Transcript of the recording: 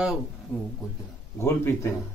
वो घोल पीता। घोल पीते हैं।